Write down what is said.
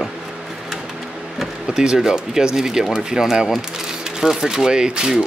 But these are dope. You guys need to get one if you don't have one. Perfect way to